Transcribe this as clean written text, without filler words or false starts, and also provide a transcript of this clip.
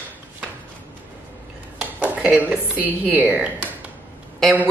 Okay, let's see here. And